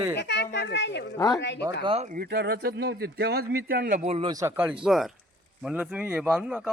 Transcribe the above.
हा. बरं का, विटा रचत नव्हते तेव्हाच मी त्यांना बोललो सकाळी. बर. म्हणलं तुम्ही हे बांधू नका.